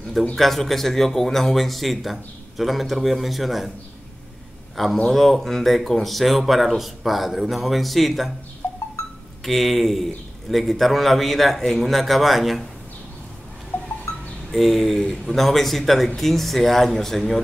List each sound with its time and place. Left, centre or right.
0.4 s a man's voice: centre
4.8 s a man's voice: centre
8.6 s a sound: left
9.4 s a man's voice: centre
13.7 s a sound: left
14.5 s a man's voice: centre